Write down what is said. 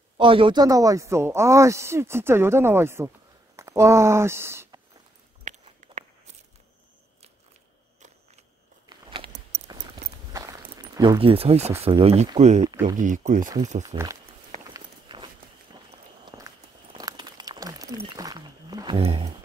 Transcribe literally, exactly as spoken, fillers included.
아, 여자 나와 있어. 아, 씨, 진짜 여자 나와 있어. 와, 씨. 여기에 서 있었어. 여기 입구에, 여기 입구에 서 있었어요. 네.